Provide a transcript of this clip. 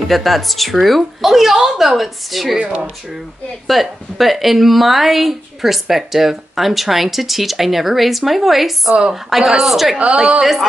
That's true. Oh, we all know it's true. It was all true. But in my perspective, I'm trying to teach. I never raised my voice. Oh. I got strict. Like this